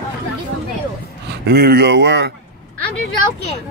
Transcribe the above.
To get some pills. You need to go where? I'm just joking.